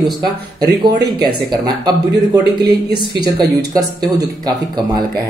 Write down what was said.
उसका रिकॉर्डिंग कैसे करना है। अब वीडियो रिकॉर्डिंग के लिए इस फीचर का यूज कर सकते हो जो कि काफी कमाल का है।